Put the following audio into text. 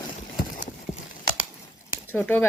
ছোট।